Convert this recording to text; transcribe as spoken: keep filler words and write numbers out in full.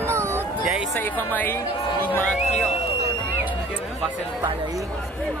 E é isso aí, vamos aí. Minha irmã aqui, ó. Parceiro Talho aí.